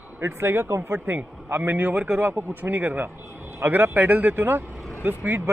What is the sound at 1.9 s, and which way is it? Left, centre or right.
Speech, centre.